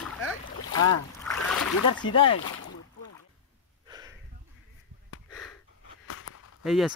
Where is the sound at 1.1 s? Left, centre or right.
Centre.